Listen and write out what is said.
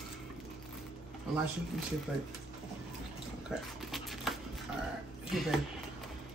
Elisha, let me see your plate. Okay. All right. Here, babe.